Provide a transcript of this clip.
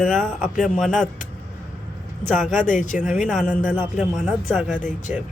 आपल्या मनात जागा द्यायची, नवीन आनंदाला आपल्या मनात जागा द्यायची आहे.